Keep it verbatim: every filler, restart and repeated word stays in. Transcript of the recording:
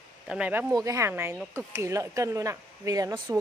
Tầm này bác mua cái hàng này nó cực kỳ lợi cân luôn ạ. Vì là nó xuống.